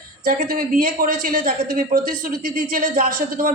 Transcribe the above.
যাকে তুমি বিয়ে করেছিলে, যাকে তুমি প্রতিশ্রুতি দিয়েছিলে, যার সাথে তোমার।